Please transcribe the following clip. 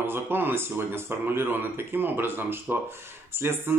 Закона на сегодня сформулированы таким образом, что следственные